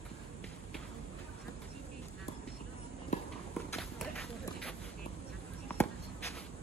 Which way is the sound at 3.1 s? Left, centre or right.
Left.